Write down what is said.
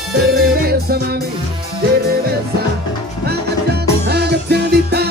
De reversa, mami, de reversa. Agachadita, agachadita.